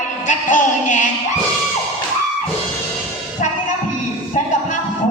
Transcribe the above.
กระเทยไง ฉันนี่นะผีฉันกับภาพ